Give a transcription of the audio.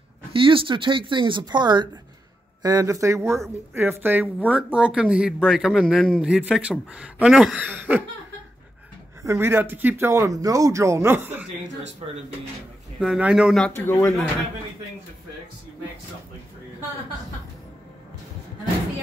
He used to take things apart, and if they weren't broken, he'd break them, and then he'd fix them. I know. And we'd have to keep telling him, no, Joel, no. That's the dangerous part of being a mechanic. And I know not to go in there. If you don't have anything to fix, you make something for you to fix. And I see.